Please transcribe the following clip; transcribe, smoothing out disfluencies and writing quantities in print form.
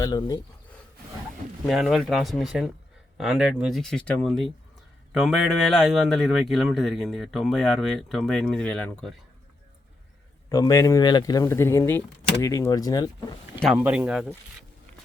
ఉంది. Manual transmission, Android music system ఉంది. 97,520 kilometre తిరిగింది. 96,000, 98,000 అనుకోరి. 98,000 కిలోమీటర్ తిరిగింది. Reading original, tampering కాదు.